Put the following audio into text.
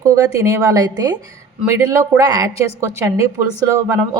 ఎక్కువగా తినే వాళ్ళైతే మిడిల్లో కూడా యాడ్ చేసుకోవచ్చండి. పులుసులో మనం.